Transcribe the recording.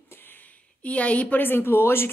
E aí, por exemplo, hoje que